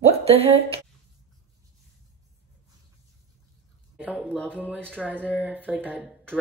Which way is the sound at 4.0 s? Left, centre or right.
Centre.